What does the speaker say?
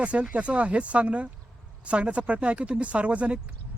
असेल त्याचं हेच सांगण्याचा प्रयत्न आहे की तुम्ही सार्वजनिक.